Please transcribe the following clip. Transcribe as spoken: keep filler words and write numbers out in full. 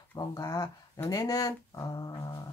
뭔가 연애는 어,